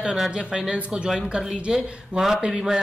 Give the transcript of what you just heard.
तो NRJ finance को join कर लीजिए, वहां पे भी मैं।